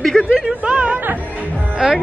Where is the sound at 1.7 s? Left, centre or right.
Centre.